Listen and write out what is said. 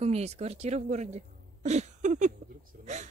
У меня есть квартира в городе. Вдруг все равно.